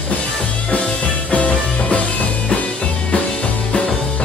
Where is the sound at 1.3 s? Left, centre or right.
Left.